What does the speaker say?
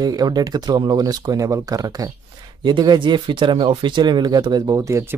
Update के through हम लोगों ने इसको इनेबल कर रखा है। यदि गाइस ये फीचर हमें ऑफिशियली मिल गया तो गाइस बहुत ही अच्छी।